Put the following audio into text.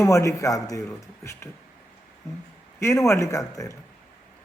ಮಾಡಲಿಕ್ಕೆ ಆಗದೆ ಇರೋದು ಇಷ್ಟು. ಏನು ಮಾಡಲಿಕ್ಕೆ ಆಗ್ತಾಯಿಲ್ಲ.